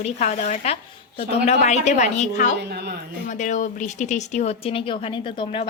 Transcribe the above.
খাওয়া দাওয়াটা। তো তোমরাও বাড়িতে বানিয়ে খাও। তোমাদেরও বৃষ্টি টিষ্টি হচ্ছে নাকি ওখানে, তো তোমরাও।